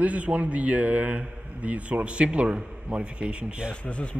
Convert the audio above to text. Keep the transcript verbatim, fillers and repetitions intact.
This is one of the uh, the sort of simpler modifications. Yes, this is.